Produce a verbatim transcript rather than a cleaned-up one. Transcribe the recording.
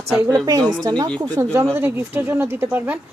আচ্ছা, এগুলো pen stand না? খুব সুন্দর, জন্মদিনের গিফটের জন্য দিতে পারবেন।